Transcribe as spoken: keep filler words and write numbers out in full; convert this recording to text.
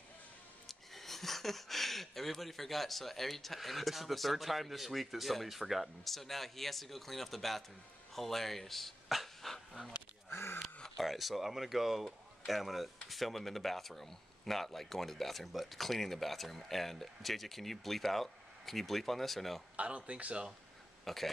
Everybody forgot. So every time, any time This is the third time this week that yeah. somebody's forgotten. So now he has to go clean up the bathroom. Hilarious. Oh my god. All right, so I'm gonna go and I'm gonna film him in the bathroom. Not like going to the bathroom, but cleaning the bathroom. And J J, can you bleep out? Can you bleep on this or no? I don't think so. Okay.